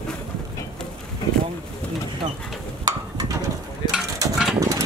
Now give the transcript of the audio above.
王志上。